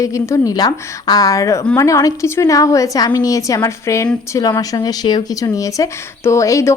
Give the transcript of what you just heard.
কিন্তু নিলাম। আর মানে অনেক কিছুই নেওয়া হয়েছে, আমি নিয়েছি, আমার ফ্রেন্ড ছিল আমার সঙ্গে, সেও কিছু নিয়েছে। তো এই।